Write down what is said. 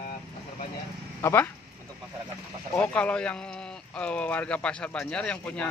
Pasar Banjar. Apa? Untuk masyarakat Pasar Banjar. Oh, kalau yang warga Pasar Banjar yang punya.